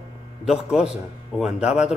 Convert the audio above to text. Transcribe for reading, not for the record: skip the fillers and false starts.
Dos cosas, o andaba